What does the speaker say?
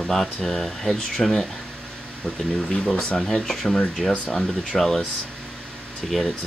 About to hedge trim it with the new VivoSun hedge trimmer just under the trellis to get it to